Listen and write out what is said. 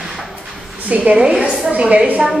Si queréis.